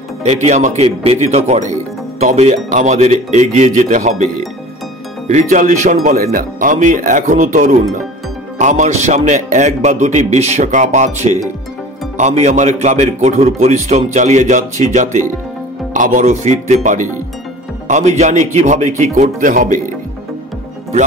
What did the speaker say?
এটি আমাকে ব্যথিত করে, তবে আমাদের এগিয়ে যেতে হবে। রিচার্লিসন বলেন, আমি এখনো তরুণ, আমার সামনে এক বা দুটি বিশ্বকাপ আছে। আমি আমার ক্লাবের কঠোর পরিশ্রম চালিয়ে যাচ্ছি যাতে আবারও ফিরতে পারি। আমি জানি কিভাবে কি করতে হবে।